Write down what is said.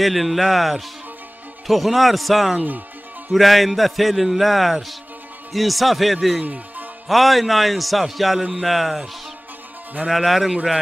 Elinlər, toxunarsan ürəyində telinlər, insaf edin, ay nainsaf gəlinlər, nənələrin ürəyi.